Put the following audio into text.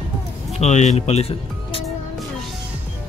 Oh iya, ini paling.